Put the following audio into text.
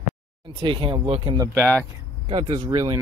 And taking a look in the back, got this really